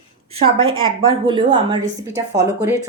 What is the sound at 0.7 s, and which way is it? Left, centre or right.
Speech, centre.